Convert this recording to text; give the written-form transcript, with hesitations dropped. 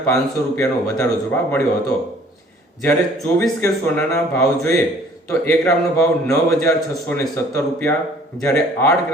500 રૂપિયાનો વધારો જોવા મળ્યો હતો. જ્યારે 24 કેરેટ સોનાના ભાવ જોઈએ તો 1 ગ્રામનો ભાવ 9,617 રૂપિયા, જ્યારે 8